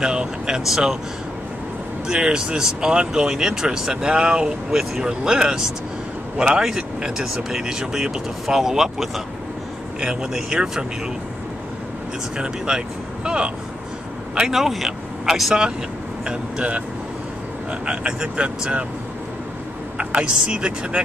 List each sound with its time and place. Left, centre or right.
0.0 s speech: centre
2.0 s speech: centre
12.4 s speech: centre
14.5 s speech: centre
16.3 s speech: right
20.0 s speech: right